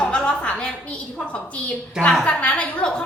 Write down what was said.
2กับร3เนี่ยมีอิทธิพลของจีน จ้า หลังจากนั้นอะยุโรปเข้า